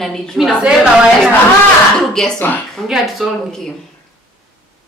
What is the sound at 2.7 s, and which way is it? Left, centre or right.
A woman's voice, centre.